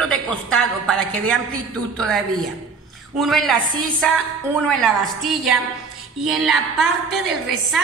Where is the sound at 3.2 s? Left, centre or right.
Centre.